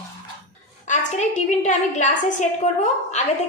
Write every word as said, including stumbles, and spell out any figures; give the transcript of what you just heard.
আজকের এই টিফিনটা আমি গ্লাসে সেট করব। আগে থেকে।